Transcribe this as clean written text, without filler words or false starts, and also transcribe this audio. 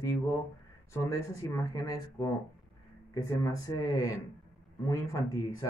Digo, son de esas imágenes que se me hacen muy infantilizadas.